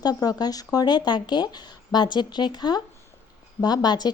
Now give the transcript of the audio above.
প্রকাশ করে তাকে বাজেট রেখা বা বাজেট।